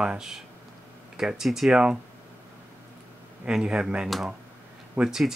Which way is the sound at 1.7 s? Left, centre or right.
Centre.